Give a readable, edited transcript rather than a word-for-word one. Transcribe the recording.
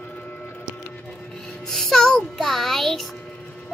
So guys,